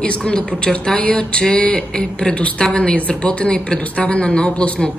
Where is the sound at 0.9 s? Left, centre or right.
Left.